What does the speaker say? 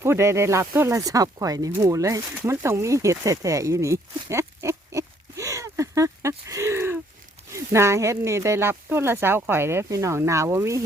ผู้ใดได้รับโทรศัพท์ข่อยนี่หูเลย มันต้องมีเห็ดแท้ๆอีนี่ หนาเห็ดนี่ได้รับโทรศัพท์ข่อยเลยพี่น้องหนาว่ามี